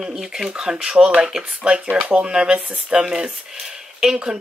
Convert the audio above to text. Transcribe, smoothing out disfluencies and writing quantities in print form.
You can control, like it's like your whole nervous system is in control.